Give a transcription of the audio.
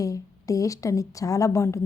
Taste అనేది చాలా బాగుంటుంది.